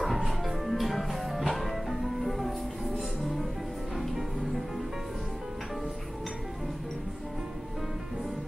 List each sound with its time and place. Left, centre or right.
0.2 s music: centre